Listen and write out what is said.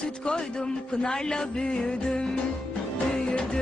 Süt koydum, Pınar'la büyüdüm, büyüdüm.